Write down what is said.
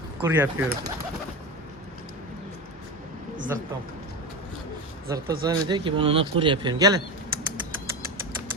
Kur yapıyorum. Zırtım. Zırtım zannediyor ki ben ona kur yapıyorum. Gelin.